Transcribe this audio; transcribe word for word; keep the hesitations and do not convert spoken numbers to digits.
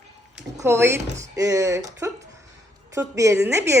Kovayı e, tut. Tut bir eline bir.